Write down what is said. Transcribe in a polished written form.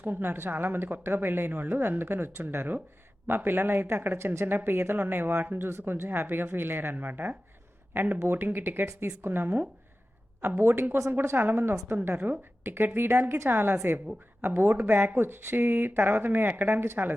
కుంటున్నారు చాలామంది కొత్తగా పెళ్ళైన వాళ్ళు, అందుకని వచ్చుంటారు. మా పిల్లలు అయితే అక్కడ చిన్న చిన్న పీతలు ఉన్నాయి, వాటిని చూసి కొంచెం హ్యాపీగా ఫీల్ అయ్యారనమాట. అండ్ బోటింగ్కి టికెట్స్ తీసుకున్నాము. ఆ బోటింగ్ కోసం కూడా చాలామంది వస్తుంటారు. టికెట్ తీయడానికి చాలాసేపు, ఆ బోట్ బ్యాక్ వచ్చి తర్వాత మేము ఎక్కడానికి చాలా.